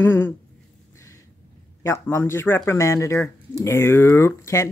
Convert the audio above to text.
Yep, Mom just reprimanded her. Nope, can't.